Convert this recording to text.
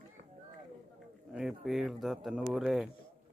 اے پیر دا تنور ہے۔